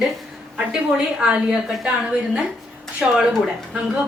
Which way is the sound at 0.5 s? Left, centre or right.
Centre.